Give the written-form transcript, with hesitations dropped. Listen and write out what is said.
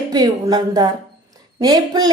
உணர்ந்தார். நேபிள்.